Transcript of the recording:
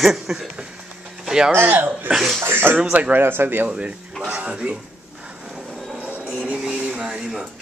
Yeah, our room's like right outside the elevator. Lobby. Eeny, meeny, miny, mo.